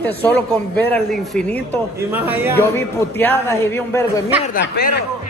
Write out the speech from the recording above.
Solo con ver al infinito. Y más allá. Yo vi puteadas y vi un vergo de mierda, pero.